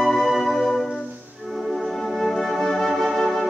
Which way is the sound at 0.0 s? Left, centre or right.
Centre.